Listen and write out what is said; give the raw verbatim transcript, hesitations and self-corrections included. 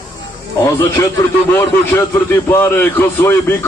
A za četvrtu borbu, četvrti par, ko svoji bikove.